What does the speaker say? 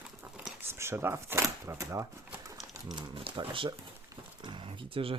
Sprzedawca, prawda? Także widzę, że